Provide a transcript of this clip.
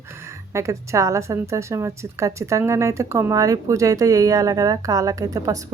నాకైతే చాలా సంతోషం వచ్చింది. ఖచ్చితంగానైతే కుమారి పూజ అయితే చేయాలి కదా, కాళ్ళకైతే పసుపు.